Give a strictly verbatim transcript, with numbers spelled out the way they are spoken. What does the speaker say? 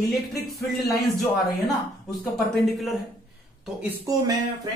Electric field lines जो आ रही है ना उसका परपेंडिकुलर है। तो इसको मैं फ्रेंड।